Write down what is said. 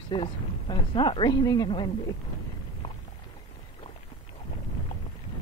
Is when it's not raining and windy.